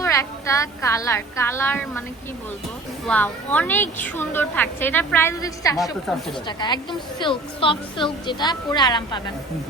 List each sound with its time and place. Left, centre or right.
0.0 s a woman's voice: centre
3.1 s a woman's voice: centre
6.1 s a woman's voice: centre
6.6 s a woman's voice: centre